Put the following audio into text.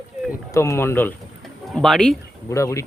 উত্তম মণ্ডল। বাড়ি? বুড়াবুড়ি।